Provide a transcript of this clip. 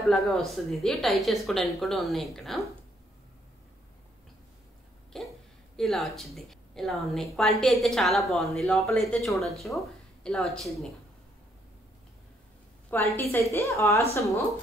లాగా వస్తుంది ఇది. టై చేసుకోవడానికి కూడా ఉన్నాయి ఇక్కడ. ఓకే, ఇలా వచ్చింది, ఇలా ఉన్నాయి. క్వాలిటీ అయితే చాలా బాగుంది. లోపలైతే చూడొచ్చు, ఇలా వచ్చింది. క్వాలిటీస్ అయితే ఆసము.